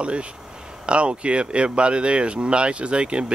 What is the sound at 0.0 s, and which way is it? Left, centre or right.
Speech, right.